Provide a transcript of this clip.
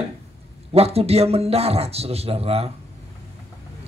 Waktu dia mendarat, saudara-saudara,